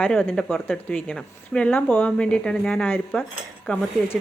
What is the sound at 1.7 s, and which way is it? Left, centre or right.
Speech, left.